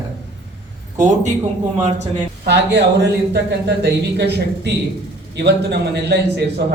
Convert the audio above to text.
ಕೋಟಿ ಕುಂಕುಮಾರ್ಚನೆ. ಹಾಗೆ ಅವರಲ್ಲಿ ಇರ್ತಕ್ಕಂಥ ದೈವಿಕ ಶಕ್ತಿ ಇವತ್ತು ನಮ್ಮನ್ನೆಲ್ಲ ಇಲ್ಲಿ ಸೇರಿಸೋ.